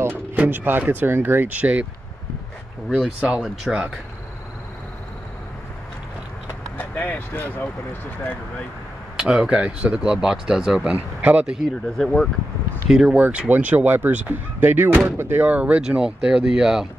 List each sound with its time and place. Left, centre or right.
0.4 s speech: right
3.0 s speech: centre
6.8 s speech: left
9.2 s speech: centre
11.1 s speech: centre
11.5 s speech: centre; by 15.4 s right
15.4 s speech: centre